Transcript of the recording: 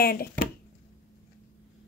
And.